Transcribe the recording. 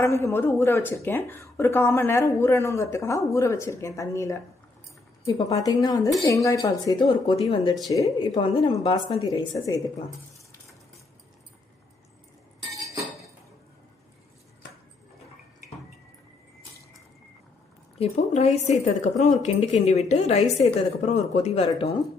ஆரம்பிக்கும் போது ஊற வச்சுருக்கேன். ஒரு 1/4 மணி நேரம் ஊறணுங்கிறதுக்காக ஊற வச்சுருக்கேன் தண்ணியில். இப்போ பார்த்திங்கன்னா வந்து தேங்காய் பால் சேர்த்து ஒரு கொதி வந்துடுச்சு. இப்போ வந்து நம்ம பாஸ்மதி ரைஸை சேர்த்துக்கலாம். இப்போது ரைஸ் சேர்த்ததுக்கப்புறம் ஒரு கிண்டி கிண்டி விட்டு ரைஸ் சேர்த்ததுக்கப்புறம் ஒரு கொதி வரட்டும்.